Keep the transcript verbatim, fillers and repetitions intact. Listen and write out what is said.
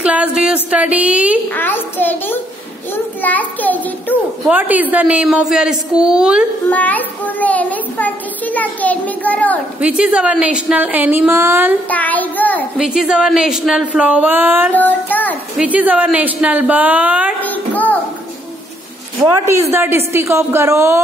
Class do you study? I study in class K G two. What is the name of your school? My school name is Panchsheel Academy Garod. Which is our national animal? Tiger. Which is our national flower? Lotus. Which is our national bird? Peacock. What is the district of Garod?